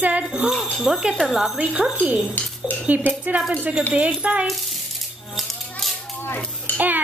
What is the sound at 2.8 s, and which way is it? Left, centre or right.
Speech, right.